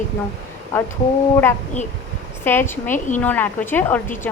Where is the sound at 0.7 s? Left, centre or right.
Centre.